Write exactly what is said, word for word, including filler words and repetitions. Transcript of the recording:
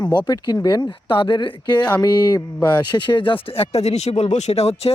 Moped কিনবেন তাদেরকে আমি শেষে জাস্ট একটা জিনিসই বলবো, সেটা হচ্ছে।